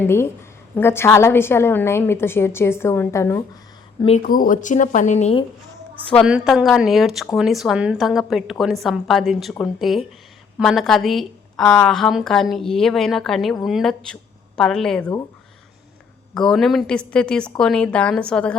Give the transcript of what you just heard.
ఇంకా చాలా విషయాలే ఉన్నాయి, మీతో షేర్ చేస్తూ ఉంటాను. మీకు వచ్చిన పనిని స్వంతంగా నేర్చుకొని సొంతంగా పెట్టుకొని సంపాదించుకుంటే మనకు అది ఆ అహం కానీ ఏవైనా కానీ ఉండొచ్చు, పర్లేదు. గవర్నమెంట్ ఇస్తే తీసుకొని దాన్ని స్వతహా.